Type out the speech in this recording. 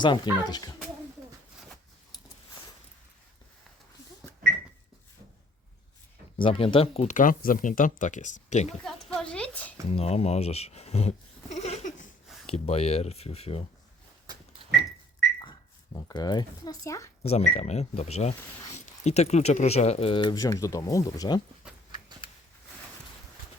Zamknij, Matyśka. Zamknięte? Kłódka? Zamknięta? Tak jest. Pięknie. Mogę otworzyć? No, możesz. Taki bajer, fiu, fiu. Okej. Teraz ja? Zamykamy, dobrze. I te klucze proszę wziąć do domu, dobrze.